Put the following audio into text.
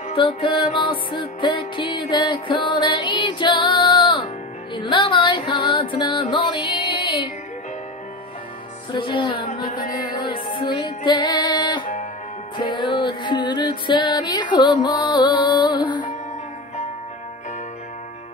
とても素敵でこれ以上いらないはずなのに。それじゃあまたね、すいて手を振るたび思う。